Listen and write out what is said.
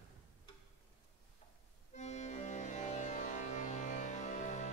(no speech)